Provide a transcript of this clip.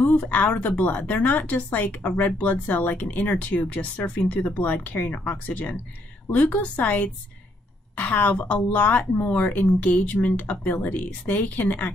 Move out of the blood. They're not just like a red blood cell, like an inner tube just surfing through the blood carrying oxygen. Leukocytes have a lot more engagement abilities. They can